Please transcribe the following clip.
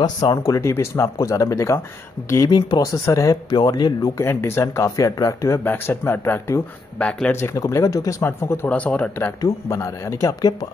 Sound quality भी इसमें आपको ज़्यादा मिलेगा। गेमिंग प्रोसेसर है, purely look and design काफ़ी अट्रैक्टिव है। बैक साइड में अट्रैक्टिव बैकलाइट देखने को मिलेगा जो कि स्मार्टफोन को थोड़ा सा और अट्रैक्टिव बना रहा है, यानी कि आपके।